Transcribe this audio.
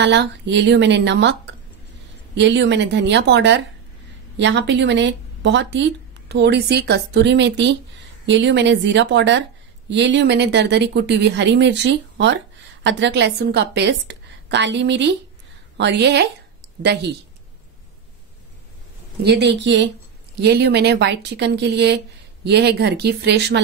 मसाला, ये लियो मैंने नमक, ये लियो मैंने धनिया पाउडर, यहाँ पे लियो मैंने बहुत ही थोड़ी सी कस्तूरी मेथी, ये लियो मैंने जीरा पाउडर, ये लियो मैंने दरदरी कुटी हुई हरी मिर्ची और अदरक लहसुन का पेस्ट, काली मिरी और ये है दही। ये देखिए, ये लियो मैंने व्हाइट चिकन के लिए, ये है घर की फ्रेश।